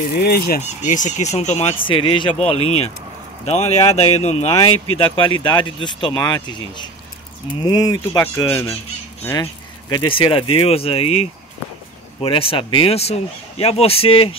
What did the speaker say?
Cereja, esse aqui são tomates cereja bolinha. Dá uma olhada aí no naipe da qualidade dos tomates, gente. Muito bacana, né? Agradecer a Deus aí por essa bênção e a você.